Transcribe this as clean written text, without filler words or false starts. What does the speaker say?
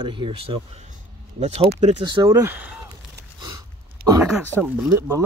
Of here. So let's hope that it's a soda. I got something below.